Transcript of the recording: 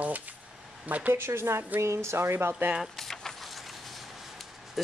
My picture's not green, sorry about that.